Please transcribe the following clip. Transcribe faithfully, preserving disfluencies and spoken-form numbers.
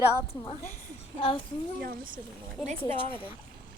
Atma. Aslında Yanlış dedim bu arada. Neyse, devam edelim.